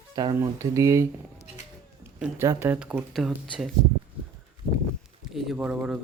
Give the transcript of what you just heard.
তার মধ্যে দিয়েই যাতায়াত করতে হচ্ছে। এই যে বড় বড়।